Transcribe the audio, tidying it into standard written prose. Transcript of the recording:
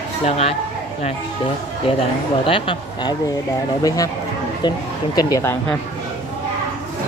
Là ngài Địa Tạng Bồ Tát ha, Đại Bi ha, trên kinh Địa Tạng ha.